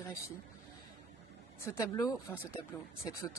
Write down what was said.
Ce tableau, enfin ce tableau, cette photo.